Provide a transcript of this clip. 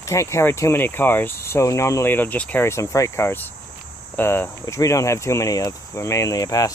Can't carry too many cars, so normally it'll just carry some freight cars, which we don't have too many of. We're mainly a passenger.